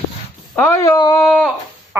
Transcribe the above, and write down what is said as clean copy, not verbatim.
哎呦！